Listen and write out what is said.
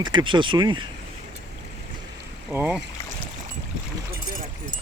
Wędkę przesuń. O.